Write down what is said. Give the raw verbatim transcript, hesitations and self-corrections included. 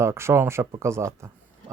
Так, що вам ще показати?